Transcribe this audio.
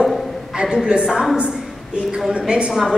à double sens et qu'on, même si on envoie